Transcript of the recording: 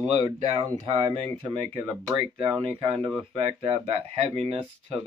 Slowed down timing to make it a breakdowny kind of effect, add that heaviness to